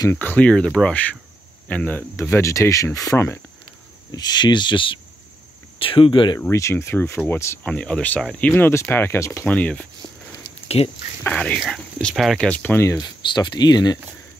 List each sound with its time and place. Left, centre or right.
0.1 s speech: left
0.7 s speech: centre
1.7 s speech: centre
2.1 s speech: left
4.1 s speech: left
6.5 s speech: left
7.6 s speech: centre; by 9.5 s left
9.5 s speech: centre
11.2 s speech: centre
11.7 s speech: centre
12.4 s speech: centre
12.9 s speech: left